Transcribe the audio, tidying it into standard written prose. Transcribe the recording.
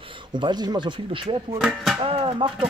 Und weil sich immer so viel beschwert wurde, mach doch